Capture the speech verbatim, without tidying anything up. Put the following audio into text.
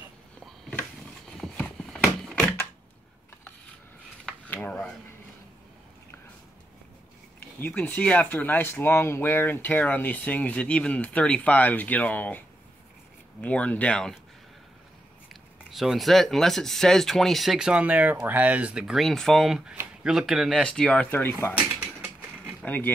All right. You can see after a nice long wear and tear on these things that even the thirty-fives get all worn down. So instead, unless it says twenty-six on there or has the green foam, you're looking at an S D R thirty-five. And again,